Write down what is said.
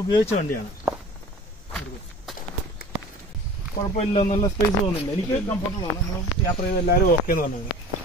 ഉപയോഗിച്ച വണ്ടിയാണ്. കുഴപ്പമില്ല, നല്ല സ്പേസ് തോന്നുന്നില്ല. എനിക്ക് കംഫർട്ടബിളാണ്. നമ്മൾ യാത്ര ചെയ്ത് എല്ലാവരും ഓക്കെ എന്ന് പറഞ്ഞത്.